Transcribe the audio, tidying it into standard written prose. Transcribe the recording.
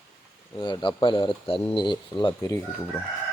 டப்பாயில் வேறு தண்ணி ஃபுல்லாக பெருகி இருக்கு ப்ரோ.